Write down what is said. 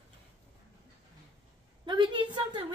No, we need something.